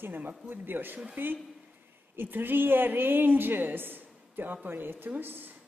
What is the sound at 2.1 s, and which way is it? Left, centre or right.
A woman's voice, right.